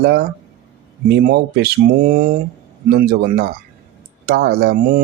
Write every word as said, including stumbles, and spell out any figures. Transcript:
মিম wow পেশ মু, নুন জবর না, তা'লামু।